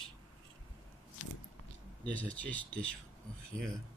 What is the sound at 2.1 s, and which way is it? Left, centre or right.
Speech, centre.